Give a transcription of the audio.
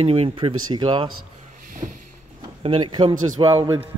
Genuine privacy glass. And then it comes as well with